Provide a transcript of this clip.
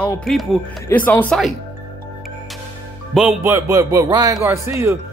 Own people, it's on site. But Ryan Garcia